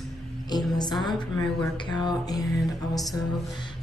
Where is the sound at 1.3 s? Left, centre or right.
Centre.